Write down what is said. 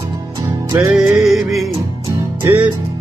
Maybe it.